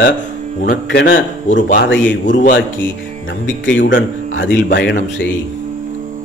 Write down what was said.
உனக்கென ஒரு பாதையை உருவாக்கி நம்பிக்கையுடன் அதில் பயணம் செய்.